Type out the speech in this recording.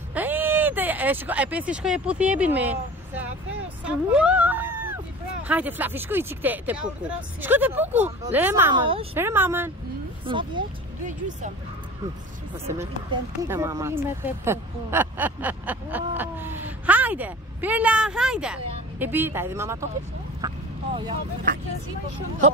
Ej, e shiko, e pesi shkoj e puthi Ebin me. Se atë sa Wow! Hajde Flafi, shkoj çik te Puku. Shko te Puku. Lere mamën, lere mamën. Sa vjeç? 2 e gjysëm. Ose me. Te mama. Te Puku. Hajde, Perla, hajde. E bi, ta edhe mama topi. Ha. Po, ja. Hop.